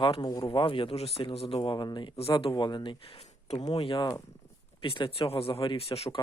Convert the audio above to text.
Гарно урвав, я дуже сильно задоволений. Тому я після цього загорівся шукати.